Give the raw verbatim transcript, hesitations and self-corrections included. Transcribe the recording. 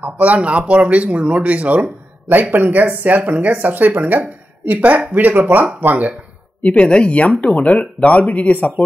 அப்போ தான் நான் போகிற வீடியோஸ் உங்களுக்கு நோட்டிஃபிகேஷன் வரும். லைக் பண்ணுங்கள், ஷேர் பண்ணுங்கள், சப்ஸ்கிரைப் பண்ணுங்கள். இப்போ வீடியோக்குள்ளே போகலாம் வாங்க. இப்போ இந்த M two hundred Dolby D T S support.